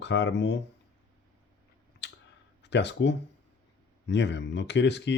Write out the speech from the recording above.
Karmu w piasku? Nie wiem, no kiryski